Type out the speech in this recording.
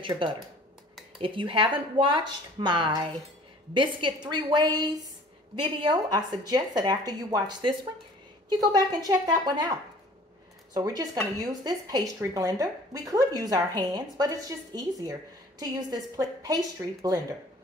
Your butter. If you haven't watched my biscuit 3 ways video, I suggest that after you watch this one, you go back and check that one out. So we're just going to use this pastry blender. We could use our hands, but it's just easier to use this pastry blender.